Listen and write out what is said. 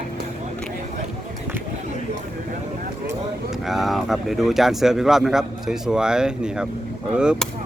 อ้าวครับเดี๋ยวดูจานเสิร์ฟอีกรอบนะครับ สวยๆนี่ครับปึ๊บ